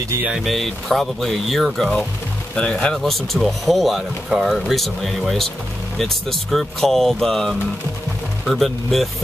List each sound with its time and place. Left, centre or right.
0.4 s speech: centre
3.0 s speech: centre